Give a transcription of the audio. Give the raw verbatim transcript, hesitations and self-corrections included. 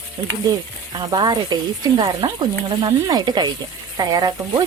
ഇതിന്റെ അപാര ടേസ്റ്റും കാരണം കുഞ്ഞുങ്ങൾ നന്നായിട്ട് കഴിക്കും. തയ്യാറാക്കുമ്പോൾ.